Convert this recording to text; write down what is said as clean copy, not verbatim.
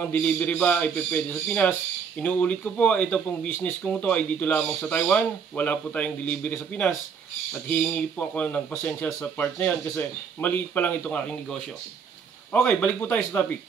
Ang delivery ba ay pwede sa Pinas? Inuulit ko po, ito pong business kong to ay dito lamang sa Taiwan. Wala po tayong delivery sa Pinas. At hihingi po ako ng pasensya sa part na yan kasi maliit pa lang itong aking negosyo. Okay, balik po tayo sa topic.